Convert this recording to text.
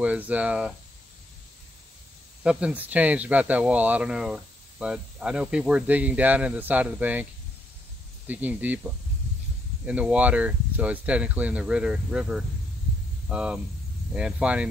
Was something's changed about that wall, I don't know, but I know people were digging down in the side of the bank, digging deep in the water, so it's technically in the river, and finding